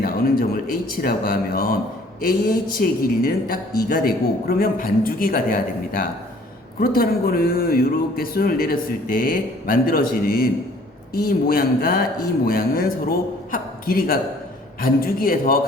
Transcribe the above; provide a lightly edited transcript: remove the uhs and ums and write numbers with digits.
나오는 점을 H라고 하면 AH의 길이는 딱 2가 되고 그러면 반주기가 돼야 됩니다. 그렇다는 거는 이렇게 수선을 내렸을 때 만들어지는 이 모양과 이 모양은 서로 합 길이가 반주기에서.